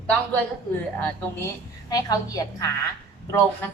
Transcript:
ต้องด้วยก็คือตรงนี้ให้เขาเหยียดขาตรงนะคะ